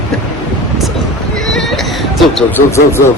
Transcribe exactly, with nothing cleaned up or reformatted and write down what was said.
झोप झोप झोप झोप झोप.